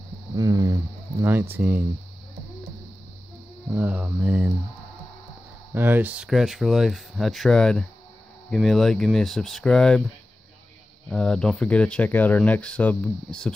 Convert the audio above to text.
19. Oh man. Alright, Scratch for life. I tried. Give me a like, give me a subscribe. Don't forget to check out our next sub.